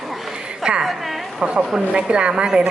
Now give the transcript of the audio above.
ค่ะ ขอขอบคุณนักกีฬามากเลยนะคะ